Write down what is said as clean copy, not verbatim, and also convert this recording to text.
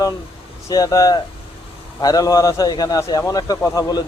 কারণ সে একটা ভাইরাল হওয়ার আশা এখানে আসে এমন একটা কথা বলে।